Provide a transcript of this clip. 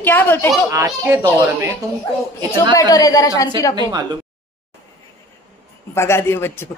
क्या बोलते हो? आज के दौर में तुमको इतना चुप बैठो रे, जरा शांति रखो। नहीं मालूम। भगा दिए बच्चों।